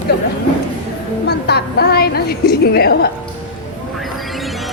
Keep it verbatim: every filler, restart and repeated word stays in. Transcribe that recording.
เกือบแล้ว มันตักได้นะจริงๆแล้วอะ